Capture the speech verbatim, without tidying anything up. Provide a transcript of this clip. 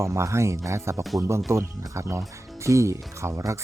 มาให้นะสรรพคุณเบื้องต้นนะครับเนาะที่เขารัก